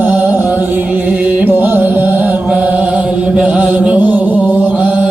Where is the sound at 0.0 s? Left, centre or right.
Right.